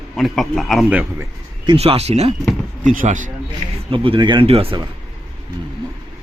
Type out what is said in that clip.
অনেক পাতলা, আরামদায়ক হবে। 380 না? 380, 90 দিনের গ্যারান্টিও আছে আবার।